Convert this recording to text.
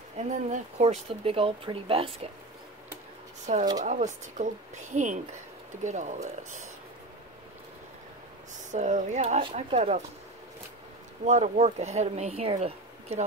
And then, of course, the big old pretty basket. So I was tickled pink to get all this. So, yeah, I've got a lot of work ahead of me here to get